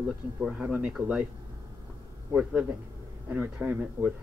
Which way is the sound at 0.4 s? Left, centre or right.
Centre.